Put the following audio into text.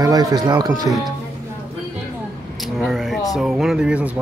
My life is now complete. Alright, so one of the reasons why